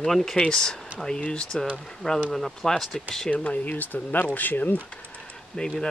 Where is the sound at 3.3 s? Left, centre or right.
Left.